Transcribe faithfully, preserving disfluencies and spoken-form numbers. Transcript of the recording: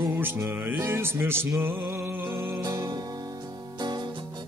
Скучно и смешно.